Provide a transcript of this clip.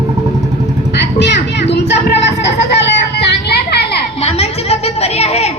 आत्या, तुमचा प्रवास कसा झाला? चांगला झाला. मामांची तब्येत बरी आहे?